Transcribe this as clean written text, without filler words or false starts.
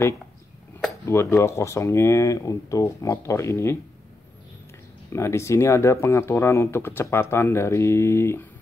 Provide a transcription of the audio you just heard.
220-nya untuk motor ini. Nah, di sini ada pengaturan untuk kecepatan dari